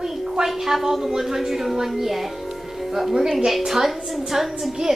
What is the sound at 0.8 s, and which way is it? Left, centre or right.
Music, centre.